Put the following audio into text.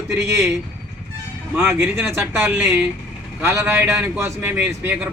తిరిగి మా గిరిజన చట్టాలని కాలరాయడానికి కోసమే మీరు స్పీకర్.